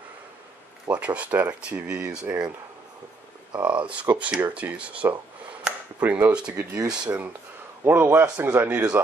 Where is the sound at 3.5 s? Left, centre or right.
Right.